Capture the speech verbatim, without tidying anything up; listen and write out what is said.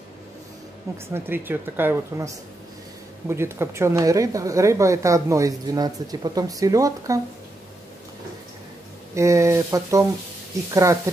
Ну, смотрите, вот такая вот у нас будет копченая рыба. Рыба это одно из двенадцати. Потом селедка. Э, потом икра.